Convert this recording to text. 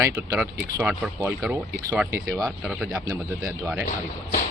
તો તરત 108 પર કોલ કરવો. 108ની સેવા તરત જ આપને મદદ દ્વારે આવી પડશે.